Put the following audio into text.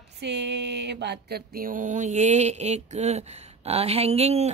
से बात करती हूँ। ये एक हैंगिंग।